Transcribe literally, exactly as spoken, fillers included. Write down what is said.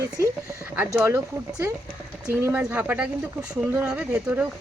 দিয়েছি আর জলও ফুটছে। চিংড়ি মাছ ভাপাটা কিন্তু খুব সুন্দর হবে, ভেতরেও।